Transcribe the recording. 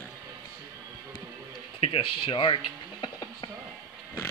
Take a shark.